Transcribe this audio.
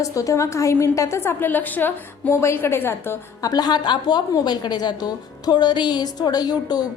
असतो तेव्हा काही मिनिटातच आपलं लक्ष मोबाईलकडे जातं, आपला हात आपोआप मोबाईलकडे जातो. थोडं रील्स, थोडं यूट्यूब.